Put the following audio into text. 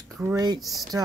Great stuff.